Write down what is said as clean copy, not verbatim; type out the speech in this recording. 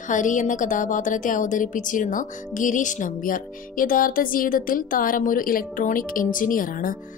ഹരി എന്ന കഥാപാത്രത്തെ അവതരിപ്പിച്ചിരുന്ന ഗിരീഷ് നമ്പ്യാർ. യഥാർത്ഥ ജീവിതത്തിൽ താരമൊരു ഇലക്ട്രോണിക് എഞ്ചിനീയറാണ്.